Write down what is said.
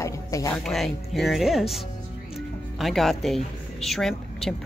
They have okay, here it is. I got the shrimp tempura.